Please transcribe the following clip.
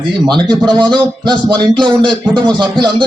ఇది మనకి ప్రమాదం, ప్లస్ మన ఇంట్లో ఉండే కుటుంబ సభ్యులందరికీ.